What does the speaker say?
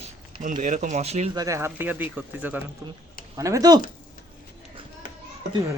বন্ধু, এরকম অশ্লীল জায়গায় হাত দিয়া দিয়ে করতেছো কেন তুমি? মানে ভেতু।